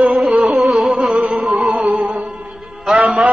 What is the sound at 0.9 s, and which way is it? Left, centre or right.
Music, centre.